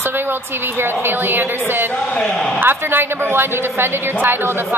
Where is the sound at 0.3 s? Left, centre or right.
Right.